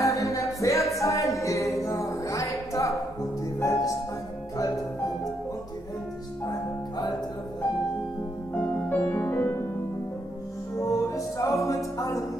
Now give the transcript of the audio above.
Will mehr Pferd sein, jeder Reiter. Und die Welt ist eine kalte Welt, und die Welt ist eine kalte Welt. So ist's auch mit allem.